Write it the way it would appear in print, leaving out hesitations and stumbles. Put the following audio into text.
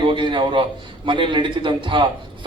ಹೋಗಿದ್ದೀನಿ. ಅವರ ಮನೇಲಿ ನಡೀತಿದ್ದಂತಹ.